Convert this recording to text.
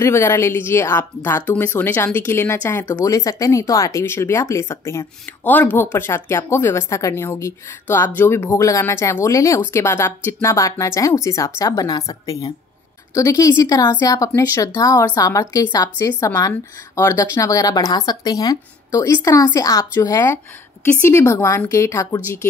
वगैरह ले लीजिए। आप धातु में सोने चांदी की लेना चाहें तो वो ले सकते हैं, नहीं तो आर्टिफिशियल भी आप ले सकते हैं। और भोग प्रसाद की आपको व्यवस्था करनी होगी, तो आप जो भी भोग लगाना चाहें वो ले लें। उसके बाद आप जितना बांटना चाहें उस हिसाब से आप बना सकते हैं। तो देखिए इसी तरह से आप अपने श्रद्धा और सामर्थ्य के हिसाब से सामान और दक्षिणा वगैरह बढ़ा सकते हैं। तो इस तरह से आप जो है किसी भी भगवान के, ठाकुर जी के।